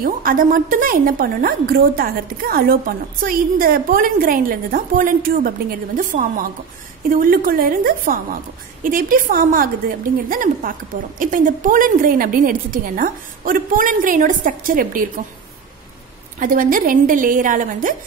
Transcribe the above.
அதை மட்டும்தான் என்ன பண்ணும்னா க்ரோத் ஆகிறதுக்கு அலோ பண்ணும். ஸோ இந்த போலன் கிரைன்லேருந்து தான் போலன் டியூப் அப்படிங்கிறது வந்து ஃபார்ம் ஆகும். இது உள்ளுக்குள்ள இருந்து ஃபார்ம் ஆகும். இது எப்படி ஃபார்ம் ஆகுது அப்படிங்கிறத நம்ம பார்க்க போகிறோம். இப்போ இந்த போலன் கிரெயின் அப்படின்னு எடுத்துட்டிங்கன்னா ஒரு போலன் கிரெயினோட ஸ்ட்ரக்சர் எப்படி இருக்கும்? அது வந்து ரெண்டு லேயரால வந்து